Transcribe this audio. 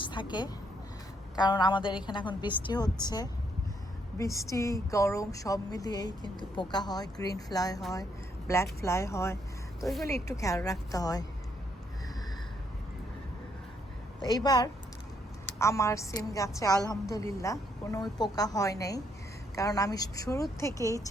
থাকে, কারণ আমাদের এখানে এখন বৃষ্টি হচ্ছে, বৃষ্টি গরম সব মিলিয়েই কিন্তু পোকা হয়, গ্রিন ফ্লাই হয়, ব্ল্যাক ফ্লাই হয়, তো এগুলি একটু খেয়াল রাখতে হয়। তো এইবার আমার সিম গাছে আলহামদুলিল্লাহ কোনো পোকা হয় নাই, কারণ আমি শুরু থেকেই।